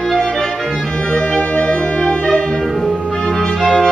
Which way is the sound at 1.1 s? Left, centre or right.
Left.